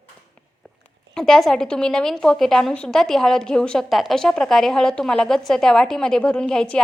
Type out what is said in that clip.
त्यासाठी तुम्ही नवीन पॉकेट आणूनसुद्धा ती हळद घेऊ शकतात. अशा प्रकारे हळद तुम्हाला गच्च त्या वाटीमध्ये भरून घ्यायची.